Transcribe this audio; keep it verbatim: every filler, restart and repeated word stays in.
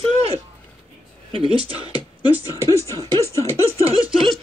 That? Maybe this time. This time. This time. This time. This time. This time. This